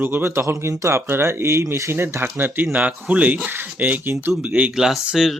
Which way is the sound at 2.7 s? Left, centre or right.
Right.